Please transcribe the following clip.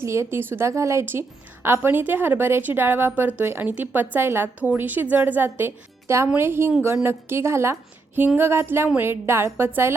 आहे तीसुद्धा घालायची. आपण इथे हरभऱ्याची डाळ वापरतोय आणि ती पचायला थोडीशी जड जाते, त्यामुळे हिंग नक्की घाला. हिंग घातल्यामुळे डाळ पचायला.